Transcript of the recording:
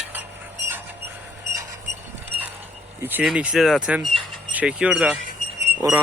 İkinin ikisi de zaten çekiyor da. Oran.